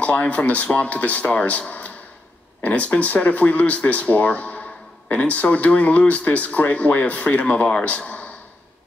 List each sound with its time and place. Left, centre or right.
0.0 s speech: left
2.6 s speech: left